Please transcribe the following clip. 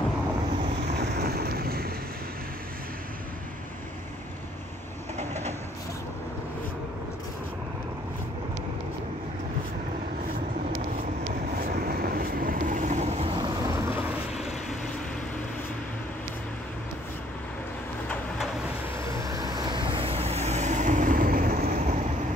(no speech)